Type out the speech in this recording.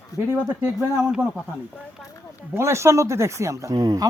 বেড়িবাঁধে টেকবে না এমন কোনো কথা নেই। বলেশ্বর নদী দেখছি আমরা।